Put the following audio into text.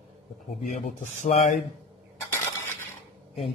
It will be able to slide in.